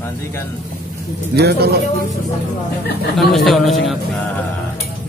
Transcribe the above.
Nanti kan Ya kalau Kan mesti ono sing apik. Nah.